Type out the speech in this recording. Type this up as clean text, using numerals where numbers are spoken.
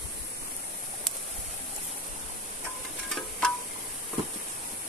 (no speech)